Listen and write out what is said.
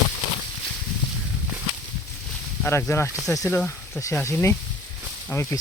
আর একজন আসতে চাইছিল, তো সে আসেনি। আমি।